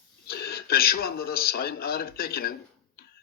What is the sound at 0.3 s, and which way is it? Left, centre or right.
A man's voice, left.